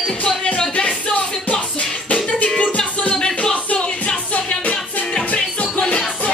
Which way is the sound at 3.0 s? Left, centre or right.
Centre.